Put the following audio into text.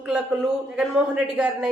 తుగ్లకులు జగన్మోహన్ రెడ్డి గారిని.